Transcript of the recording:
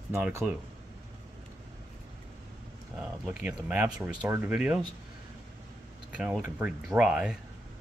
Not a clue. Looking at the maps where we started the videos, it's kind of looking pretty dry.